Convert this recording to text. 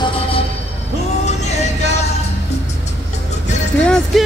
Muñeca.